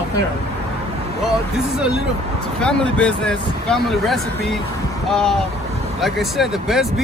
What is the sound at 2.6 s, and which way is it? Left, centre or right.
Speech, centre.